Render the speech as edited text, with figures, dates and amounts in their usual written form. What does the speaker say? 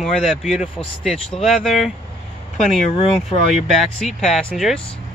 More of that beautiful stitched leather. Plenty of room for all your backseat passengers.